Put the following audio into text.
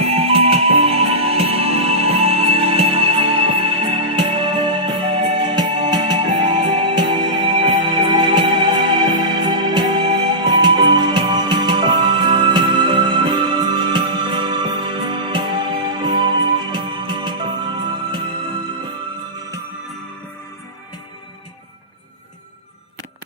(no speech)